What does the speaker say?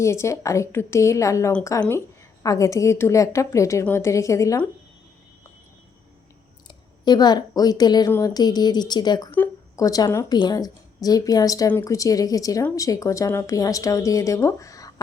দিয়েছে। আর একটু তেল আর লঙ্কা আমি আগে থেকেই তুলে একটা প্লেটের মধ্যে রেখে দিলাম। এবার ওই তেলের মধ্যেই দিয়ে দিচ্ছি দেখুন কোচানো পেঁয়াজ। যেই পেঁয়াজটা আমি কুচিয়ে রেখেছিলাম সেই কোচানো পেঁয়াজটাও দিয়ে দেব।